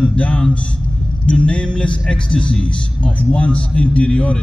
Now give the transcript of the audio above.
Dance to nameless ecstasies of one's interiority.